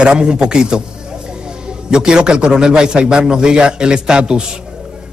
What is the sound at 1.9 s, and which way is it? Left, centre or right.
A man's voice, centre.